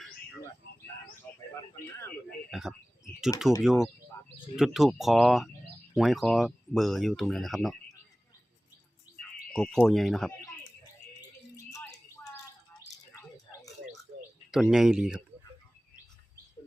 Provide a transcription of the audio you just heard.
นะครับ จุดธูปอยู่ จุดธูปขอหวยขอเบอร์อยู่ตรงนี้นะครับเนาะ กกโพธิ์ใหญ่เนาะครับ ต้นใหญ่ดีครับ